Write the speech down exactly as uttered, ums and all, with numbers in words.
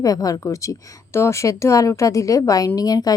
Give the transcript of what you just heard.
ব্যবহার করছি। তো সেদ্ধ আলুটা দিলে বাইন্ডিংয়ের কাজ।